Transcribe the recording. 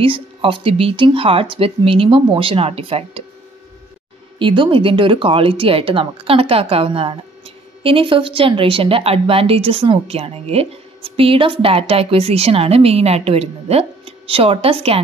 Of the beating hearts with minimum motion artifact. ഇതും ഇതിന്റെ ഒരു ക്വാളിറ്റി ആയിട്ട് നമുക്ക് കണക്കാക്കാവുന്നതാണ്. ഇനി ഫിഫ്ത്ത് ജനറേഷന്റെ അഡ്വാൻറ്റേജസ് നോക്കുകയാണെങ്കിൽ speed of data acquisition ആണ് മെയിനായിട്ട് വരുന്നത്. Shorter scan.